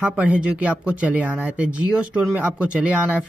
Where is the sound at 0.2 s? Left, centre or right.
Right.